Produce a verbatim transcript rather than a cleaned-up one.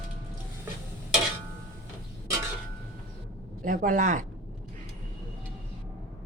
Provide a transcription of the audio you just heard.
แล้วก็ราด